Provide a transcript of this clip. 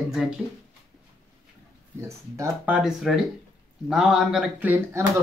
Gently. Yes, that part is ready. Now I'm gonna clean another.